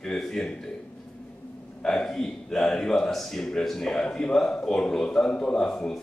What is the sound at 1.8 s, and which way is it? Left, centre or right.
A man's voice, centre.